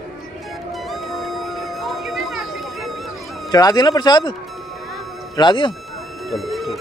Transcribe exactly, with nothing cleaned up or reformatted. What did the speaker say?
चढ़ा दिया ना प्रसाद, चढ़ा दिया, चलो ठीक।